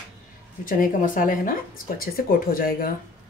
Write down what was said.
जो चने का मसाला है ना, इसको अच्छे से कोट हो जाएगा।